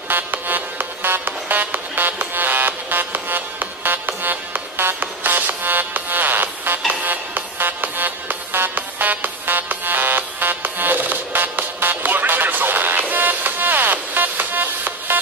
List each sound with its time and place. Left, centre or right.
0.1 s music: right